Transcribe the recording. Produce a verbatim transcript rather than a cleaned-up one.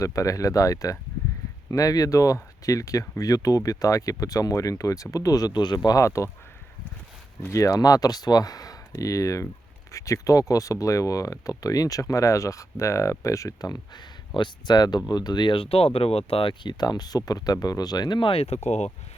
Переглядайте не відео тільки в Ютубі, так, і по цьому орієнтуються, бо дуже-дуже багато є аматорства і в Тіктоку особливо, тобто в інших мережах, де пишуть там ось це додаєш добриво, так, і там супер в тебе врожай. Немає такого.